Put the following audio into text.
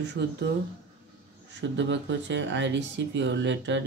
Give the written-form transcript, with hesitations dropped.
শুদ্ধ বাক্য হচ্ছে, I receive your letter.